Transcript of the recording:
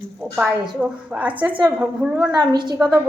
ও পায়েস, ও আচ্ছা আচ্ছা, ভুলবো না, মিষ্টি কথা।